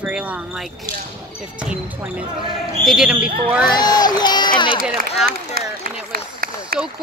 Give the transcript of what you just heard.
Very long, like 15, 20 minutes. They did them before, and they did them after, and it was so cool.